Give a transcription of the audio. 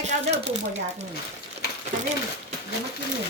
เอาเด้อ ผู้บ่อยากนี่ อันนี้เดี๋ยวมากินนี่